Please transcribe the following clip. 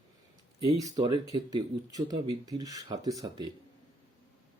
এই স্তরের ক্ষেত্রে উচ্চতা বৃদ্ধির সাথে সাথে।